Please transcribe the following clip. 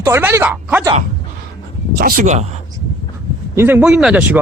또 얼마니가? 가자. 자식아. 인생 뭐 있나, 자식아.